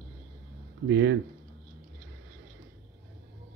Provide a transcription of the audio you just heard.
Bien.